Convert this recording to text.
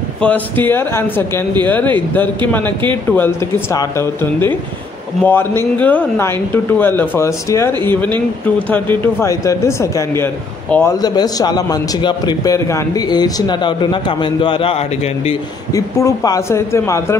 First year and second year ఇద్దరికి మనకి 12thకి start అవుతుంది. Morning 9 to 12 first year, evening 2:30 to 5:30 second year. All the best. చాలా మంచిగా prepare కాండి. ఏ చిన్న డౌట్ ఉన్నా కమెంట్ ద్వారా అడగండి. ఇప్పుడు పాస్ అయితే మాత్రం.